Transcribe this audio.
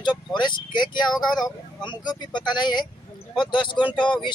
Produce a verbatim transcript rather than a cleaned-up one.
जो फॉरेस्ट के किया होगा तो हमको भी पता नहीं है। वो दस गुंठो बीस।